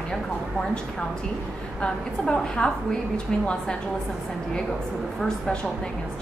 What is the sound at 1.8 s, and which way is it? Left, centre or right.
A woman's voice, centre.